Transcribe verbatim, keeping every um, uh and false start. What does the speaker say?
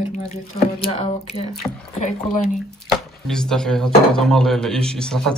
نەرمە بێتەوە لە ئاوەکە کە ئەیکوڵێنی. بیست دقیقە هاتوومەتە ماڵێ لە ئیش ئیسراحەت.